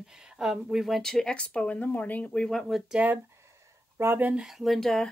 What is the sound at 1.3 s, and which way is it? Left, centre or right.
Speech, left.